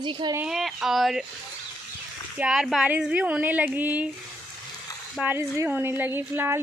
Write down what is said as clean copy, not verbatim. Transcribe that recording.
जी खड़े हैं और यार बारिश भी होने लगी, बारिश भी होने लगी। फ़िलहाल।